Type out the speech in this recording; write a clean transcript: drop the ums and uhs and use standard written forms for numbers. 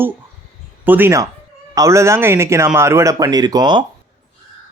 புதினா. அவ்வளோதாங்க இன்றைக்கி நாம் அறுவடை பண்ணியிருக்கோம்.